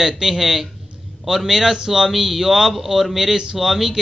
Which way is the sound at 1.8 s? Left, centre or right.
Right.